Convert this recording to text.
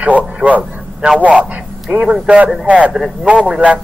Short strokes. Now watch. Even dirt and hair that is normally left.